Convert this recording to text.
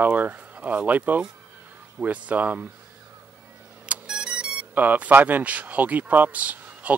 Power LiPo with 5-inch Holkie props.